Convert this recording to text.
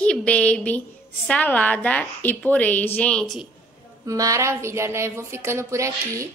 Baby, salada e purê, gente. Maravilha, né? Vou ficando por aqui.